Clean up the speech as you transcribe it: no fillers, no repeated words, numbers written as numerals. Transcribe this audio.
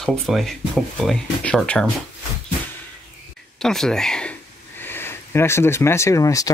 Hopefully, short term. Done for today. It actually looks messier than when I started.